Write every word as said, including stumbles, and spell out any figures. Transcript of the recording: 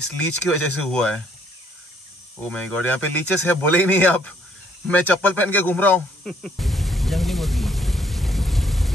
इस लीच की वजह से हुआ है। ओ my God, यहाँ पे लीचेस है, बोले ही नहीं आप। मैं चप्पल पहन के घूम रहा हूँ। जंगली मुर्गी।